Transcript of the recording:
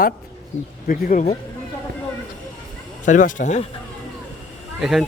বিক্রি করবো 4-5টা। হ্যাঁ, এখান।